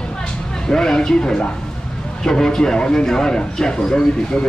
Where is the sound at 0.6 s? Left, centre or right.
Centre.